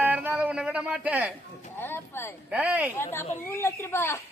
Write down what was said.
இருந்தாலும் உன்னை விட மாட்டேன். டேய். அப்ப 3 லட்ச ரூபாய்.